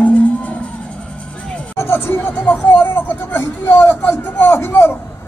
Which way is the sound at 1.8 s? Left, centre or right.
Left.